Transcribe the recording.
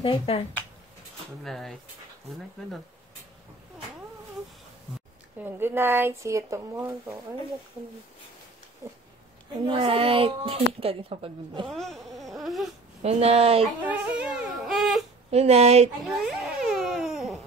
Night na. Good night. Good night na doon. Good night. See you tomorrow. Ano ba ito? Good night. Kanina pa good night. Good night. Good night.